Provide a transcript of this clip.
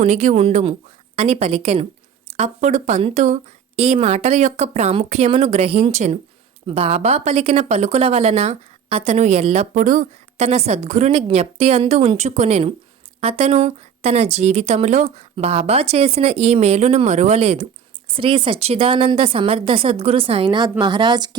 మునిగి ఉండుము అని పలికెను. అప్పుడు పంతు ఈ మాటల యొక్క ప్రాముఖ్యమును గ్రహించెను. బాబా పలికిన పలుకుల వలన అతను ఎల్లప్పుడూ తన సద్గురుని జ్ఞప్తి అందు ఉంచుకొనెను. అతను తన జీవితంలో బాబా చేసిన ఈ మేలును మరువలేదు. శ్రీ సచ్చిదానంద సమర్థ సద్గురు సాయినాథ్ మహారాజ్.